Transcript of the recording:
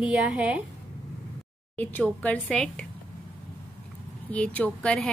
लिया है ये चोकर सेट, ये चोकर है।